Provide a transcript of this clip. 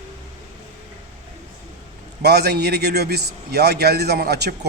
Bazen yeri geliyor biz yağ geldiği zaman açıp